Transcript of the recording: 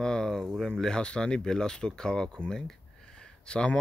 Ուրեմն Լեհաստանի Բելաստոկ քաղաքում ենք։ Սահման։